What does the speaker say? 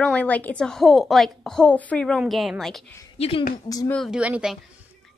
Only like it's a whole free roam game. Like you can just move, do anything.